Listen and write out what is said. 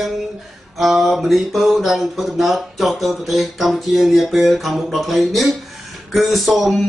ងមនីពៅដែលនឹងធ្វើដំណើរចុះទៅប្រទេសកម្ពុជានាពេលខាងមុខដ៏ខ្លីនេះ គឺសូម។